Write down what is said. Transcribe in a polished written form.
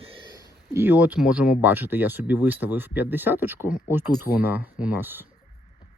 І от можемо бачити, я собі виставив 50-очку. Ось тут вона у нас.